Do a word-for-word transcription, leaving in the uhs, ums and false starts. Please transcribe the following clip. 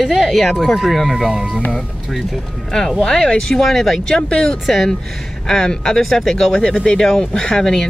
Is it? Yeah, of course. Like three hundred dollars and not three fifty. Oh, well, anyway, she wanted like jump boots and um, other stuff that go with it, but they don't have any in